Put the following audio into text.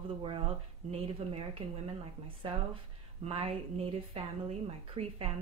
The world, Native American women like myself, my Native family, my Cree family.